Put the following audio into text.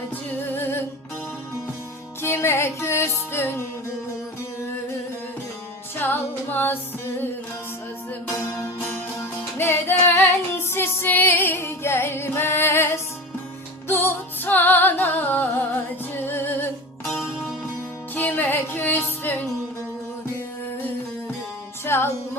Kime küstün bugün, çalmazsın sazım. Neden sesi gelmez dutan ağacın? Kime küstün bugün, çalmazsın.